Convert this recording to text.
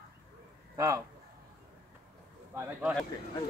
Ciao. Vai, vai. Ok, andiamo.